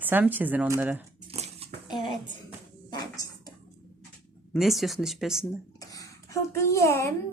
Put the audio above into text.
Sen mi çizdin onları? Evet. Ben çizdim. Ne istiyorsun diş perisinden? Hediye.